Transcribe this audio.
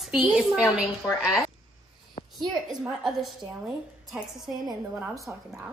Fee is filming for us. Here is my other Stanley, Texas A&M, the one I was talking about.